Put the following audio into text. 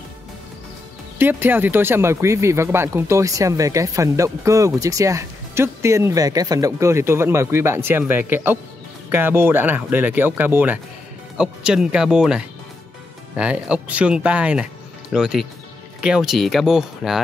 Tiếp theo thì tôi sẽ mời quý vị và các bạn cùng tôi xem về cái phần động cơ của chiếc xe. Trước tiên về cái phần động cơ thì tôi vẫn mời quý bạn xem về cái ốc cabo đã nào. Đây là cái ốc cabo này, ốc chân cabo này, đấy, ốc xương tai này, rồi thì keo chỉ cabo. Đấy.